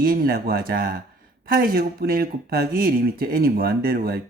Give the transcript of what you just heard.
2n이라고 하자. 파이 제곱분의 1 곱하기 limit n이 무한대로 갈.